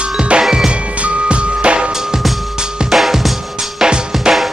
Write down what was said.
(no speech)